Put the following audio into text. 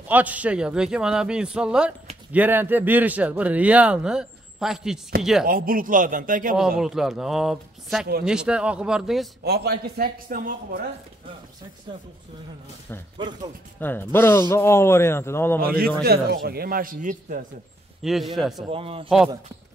Ochiqcha gap, lekin mana bu insonlar garantiya berishadi. Bu реальный, фактически gap. Oq bulutlardan aka Oq bulutlardan. Hop, nechta oqi bor dedingiz? Oq aka, 8 ta oqi bor, a? 8 ta 9 ta. Bir xil. Ha, bir xilda oq variantini olaman deydigan akalar. Yettitasi oq aka, mana shu yettitasi. Yettitasi. Hop.